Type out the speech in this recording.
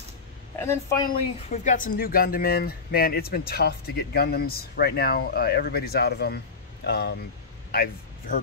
And then finally, we've got some new Gundam in. Man, it's been tough to get Gundams right now. Everybody's out of them. I've heard